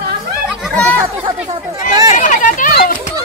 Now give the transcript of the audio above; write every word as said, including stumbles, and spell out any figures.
Satu, satu, satu, satu.